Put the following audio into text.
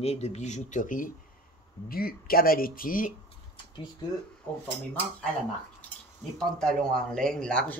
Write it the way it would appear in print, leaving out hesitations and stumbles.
De bijouterie du Cavaletti, puisque conformément à la marque. Les pantalons en lin large.